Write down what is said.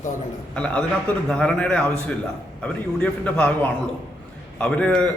അല്ല, അതിനകത്തൊരു ധാരണയുടെ ആവശ്യമില്ല. അവർ UDFന്റെ ഭാഗമാണല്ലോ. അവർ.